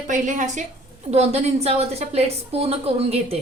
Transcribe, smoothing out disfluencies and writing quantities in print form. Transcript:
पहिले असे 2-2 इंचावर तशा प्लेट्स पूर्ण करून घेते.